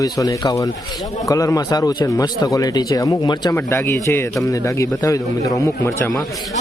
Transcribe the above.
2651. કલરમાં સારું છે, મસ્ત ક્વોલિટી છે. અમુક મરચામાં ડાગી છે, તમને ડાગી બતાવી દઉં મિત્રો. અમુક મરચામાં.